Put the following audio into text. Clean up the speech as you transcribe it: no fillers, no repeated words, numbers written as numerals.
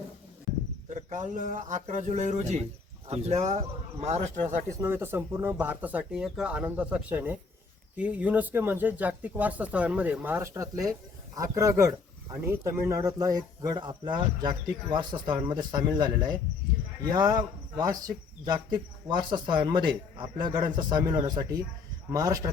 तर काल 11 जुलै रोजी आपल्या महाराष्ट्रासाठीच नव्हे तर संपूर्ण भारतासाठी एक आनंदाचा क्षण आहे की युनेस्को म्हणजे जागतिक वारसा स्थळांमध्ये महाराष्ट्रातले 11 गड आणि तमिळनाडूतला एक गड आपल्या जागतिक वारसा स्थळांमध्ये सामील झालेला आहे. या वार्षिक जागतिक वारसा स्थळांमध्ये आपल्या गडांचा सामील होण्यासाठी महाराष्ट्रात.